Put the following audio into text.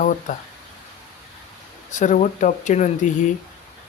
होता. सर्व टॉपचे नंदी ही.